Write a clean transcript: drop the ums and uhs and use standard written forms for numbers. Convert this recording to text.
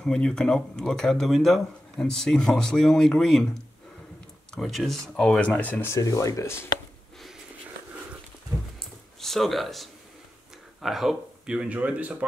When you can look out the window and see mostly only green, which is always nice in a city like this. So guys, I hope you enjoyed this apartment.